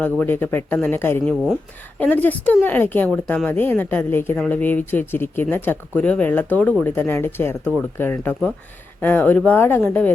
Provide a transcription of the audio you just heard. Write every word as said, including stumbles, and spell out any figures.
മുളക് പൊടിയൊക്കെ പെട്ടെന്ന് തന്നെ കരിഞ്ഞു പോകും. എന്നിട്ട് ജസ്റ്റ് ഒന്ന് ഇളക്കിയാൽ കൊടുത്താൽ മതി. എന്നിട്ട് അതിലേക്ക് നമ്മൾ വേവിച്ച് വെച്ചിരിക്കുന്ന ചക്കക്കുരു വെള്ളത്തോട് കൂടി തന്നെ അങ്ങോട്ട് ചേർത്ത് കൊടുക്കുകയാണ് കേട്ടോ. അപ്പോൾ ഒരുപാട് അങ്ങോട്ട്.